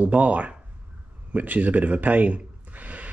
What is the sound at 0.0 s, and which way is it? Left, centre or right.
Speech, right.